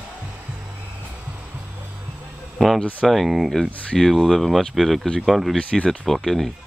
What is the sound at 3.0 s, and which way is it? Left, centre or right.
Speech, centre.